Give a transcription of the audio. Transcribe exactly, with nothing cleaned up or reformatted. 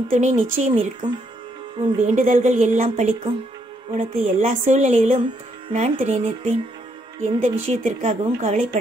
துணை நிச்சயம் இருக்கும். உன் வேண்டுதல்கள் எல்லாம் பலிக்கும். உனக்கு எல்லா சூழ்நிலையிலும் நான் துணை நிற்பேன். எந்த விஷயத்திற்காகவும் கவலைப்பட.